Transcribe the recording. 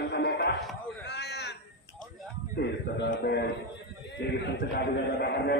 का मौका, तेज ball leg से काफी ज्यादा बाहर बॉल।